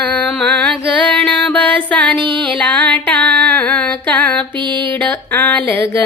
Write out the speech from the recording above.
मागण बसाने लाटा का पीड आलग.